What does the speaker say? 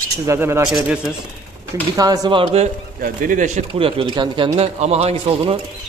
Sizler de merak edebilirsiniz. Çünkü bir tanesi vardı, yani deli dehşet kur yapıyordu kendi kendine ama hangisi olduğunu